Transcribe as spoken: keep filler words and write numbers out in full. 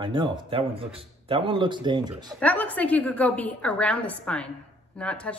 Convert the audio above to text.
I know, that one looks, that one looks dangerous. That looks like you could go be around the spine, not touch.